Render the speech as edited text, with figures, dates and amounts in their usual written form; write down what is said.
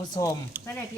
ผู้ชม